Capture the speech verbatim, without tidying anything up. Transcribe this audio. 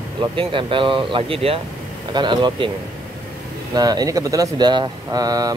Locking, tempel lagi, dia akan unlocking. Nah, ini kebetulan sudah uh,